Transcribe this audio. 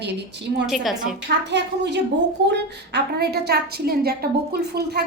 দিয়ে দিচ্ছি। ঠিক আছে। সাথে এখন ওই যে বকুল, আপনারা এটা চাচ্ছিলেন যে একটা বকুল ফুল থাকবে।